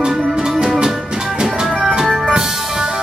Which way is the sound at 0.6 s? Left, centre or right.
Centre.